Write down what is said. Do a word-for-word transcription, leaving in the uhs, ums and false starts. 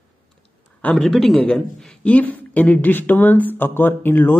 I am repeating again, if any disturbance occur in low